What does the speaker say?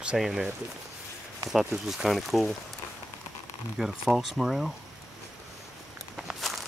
Saying that, but I thought this was kind of cool. You got a false morel.